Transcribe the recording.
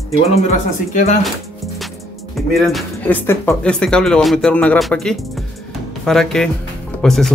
Y bueno, mi raza, así queda. Y miren, este cable le voy a meter una grapa aquí para que pues eso.